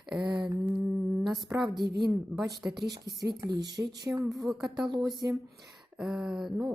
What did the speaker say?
Насправді він, бачите, трішки світліший, ніж в каталозі. Ну,